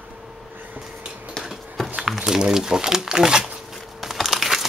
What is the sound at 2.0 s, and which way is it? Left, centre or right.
Speech, centre.